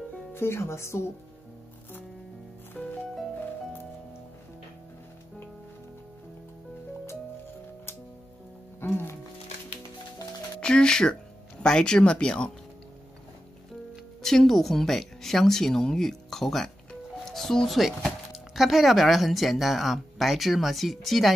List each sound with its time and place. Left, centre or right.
0.3 s speech: left
2.8 s music: left
8.8 s music: left
10.6 s music: centre
11.6 s speech: centre
14.2 s speech: centre